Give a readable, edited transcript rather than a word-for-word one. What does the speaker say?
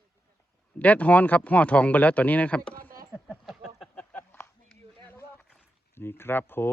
แดดฮ้อนครับห่อทองไปแล้วตอนนี้นะครับ นี่ครับผ